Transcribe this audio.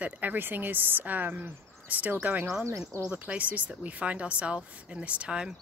That everything is still going on in all the places that we find ourselves in this time.